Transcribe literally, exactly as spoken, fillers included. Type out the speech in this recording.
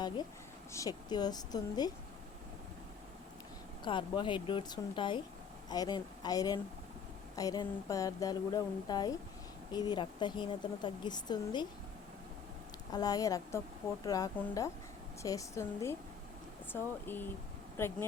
అలాగే శక్తి వస్తుంది. కార్బోహైడ్రేట్స్ ఉంటాయి. Iron iron iron పదార్థాలు కూడా ఉంటాయి. ఇది రక్తహీనతను తగ్గిస్తుంది. అలాగే రక్తపోటు రాకుండా చేస్తుంది. సో ఈ ప్రెగ్నెంట్.